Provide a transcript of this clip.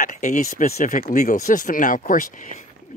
A specific legal system. Now, of course,